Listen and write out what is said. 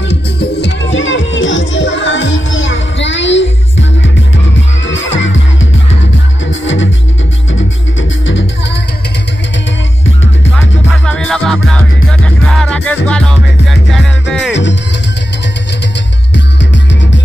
सभी लोग अपना वीडियो देख रहा है राकेश ग्वाल ऑफिशियल चैनल पे।